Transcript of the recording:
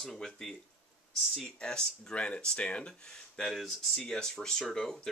With the CS granite stand. That is CS for Certo.